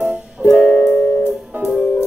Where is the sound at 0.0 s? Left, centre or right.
Right.